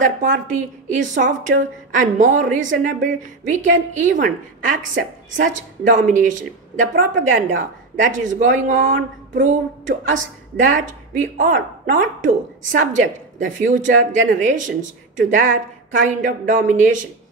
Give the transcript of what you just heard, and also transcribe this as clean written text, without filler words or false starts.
Party is softer and more reasonable, we can even accept such domination. The propaganda that is going on proved to us that we ought not to subject the future generations to that kind of domination.